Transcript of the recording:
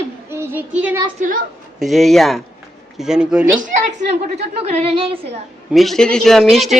এই যে কি জানি আসছিল, যে ইয়া কি জানি কইলো, মিষ্টি রাখছিলাম কত যত্ন করে, এটা নিয়ে গেছে গা। মিষ্টি দিছিলাম, মিষ্টি।